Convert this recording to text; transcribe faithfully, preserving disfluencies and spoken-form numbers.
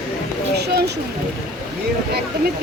ভীষণ সুন্দর, একদমই।